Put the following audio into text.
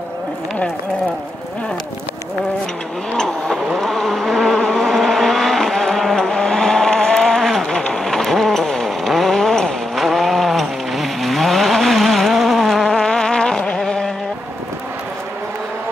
(no speech)